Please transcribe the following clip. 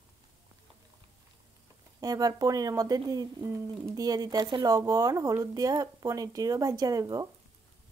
এবার পনিরের মধ্যে দিয়ে দিতে আছে লবণ, হলুদ দিয়ে পনিরটিও ভাজিয়ে দেব।